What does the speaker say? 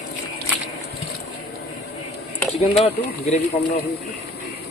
Chicken দাও একটু, gravy কম দাও।